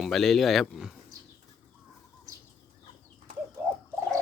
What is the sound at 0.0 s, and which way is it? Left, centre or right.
Speech, centre.